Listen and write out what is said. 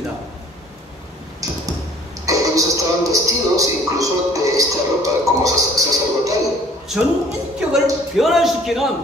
Ellos estaban vestidos incluso de esta ropa como sacerdotal. 전 인격을 변화시키는.